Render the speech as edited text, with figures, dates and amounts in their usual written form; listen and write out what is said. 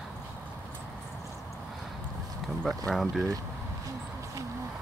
Come back round you.